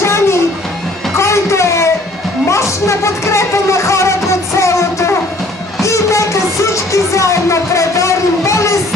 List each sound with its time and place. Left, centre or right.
0.0 s music: left